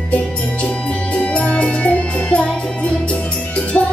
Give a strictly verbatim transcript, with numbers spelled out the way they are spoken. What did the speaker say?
Чуть милому ходить.